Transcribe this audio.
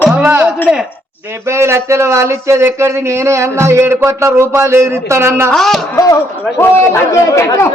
70 లక్షలు వాళ్ళు ఇచ్చేది ఎక్కడిది? నేనే అన్నా 7 కోట్ల రూపాయలు ఎగిరిస్తానన్నా. ఓ, లంజే, కట్నం.